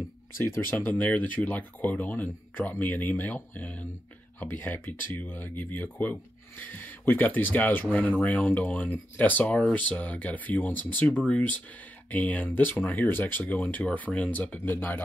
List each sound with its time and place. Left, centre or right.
0.4 s speech: left